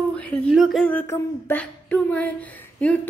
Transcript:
Hello guys, welcome back to my YouTube.